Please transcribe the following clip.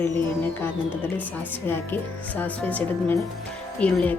ಇಲ್ಲಿ ಎಣ್ಣೆ ಕಾದ ನಂತರದಲ್ಲಿ ಸಾಸಿವೆ ಹಾಕಿ, ಸಾಸಿವೆ ಸಿಡಿದ ಮೇಲೆ ಈರುಳ್ಳಿ ಹಾಕಿ.